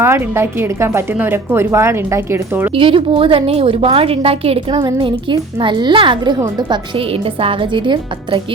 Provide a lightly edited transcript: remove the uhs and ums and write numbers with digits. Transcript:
ഉണ്ടാക്കിയെടുക്കാൻ പറ്റുന്നവരൊക്കെ ഒരുപാട് ഉണ്ടാക്കിയെടുത്തോളൂ. ഈ ഒരു പൂവ് തന്നെ ഒരുപാട് ഉണ്ടാക്കിയെടുക്കണമെന്ന് എനിക്ക് നല്ല ആഗ്രഹമുണ്ട്. പക്ഷേ എന്റെ സാഹചര്യം അത്രയ്ക്ക്.